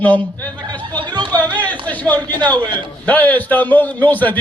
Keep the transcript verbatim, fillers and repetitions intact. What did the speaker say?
To jest jakaś podróba, my jesteśmy oryginały! Dajesz tam mu- muzę.